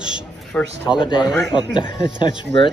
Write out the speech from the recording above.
First holiday of Dutch birthday.